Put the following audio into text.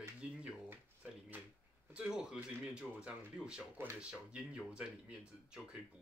烟油在里面。那最后盒子里面就有这样6小罐的小烟油在里面，就可以补。